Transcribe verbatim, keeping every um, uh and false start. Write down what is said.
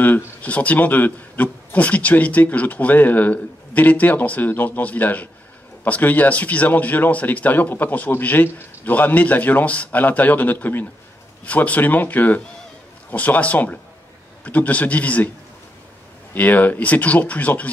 Ce sentiment de, de conflictualité que je trouvais euh, délétère dans ce, dans, dans ce village. Parce qu'il y a suffisamment de violence à l'extérieur pour pas qu'on soit obligé de ramener de la violence à l'intérieur de notre commune. Il faut absolument que, qu'on se rassemble, plutôt que de se diviser. Et, euh, et c'est toujours plus enthousiasmant.